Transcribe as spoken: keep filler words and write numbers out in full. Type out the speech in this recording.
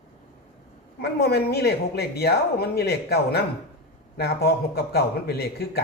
มันโมเมนมีเลขหกเลขเดียว มันมีเลขเก้านำนะครับเพราะหกกับเก้ามันเป็นเลขคือกัน